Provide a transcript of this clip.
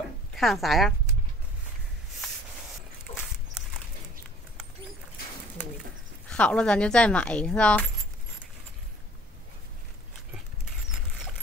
看看啥样？好了，咱就再买一个，是吧？